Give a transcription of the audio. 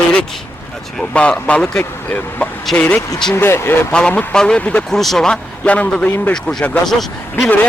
Çeyrek balık çeyrek içinde palamut balığı, bir de kuru soğan, yanında da 25 kuruşa gazoz, 1 liraya.